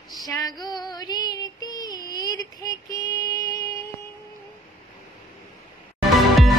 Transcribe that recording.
সাগরের তীর থেকে।